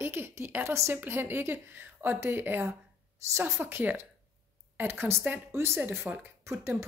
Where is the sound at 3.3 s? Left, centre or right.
Right.